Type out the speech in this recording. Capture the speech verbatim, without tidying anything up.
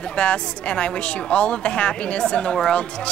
The best, and I wish you all of the happiness in the world.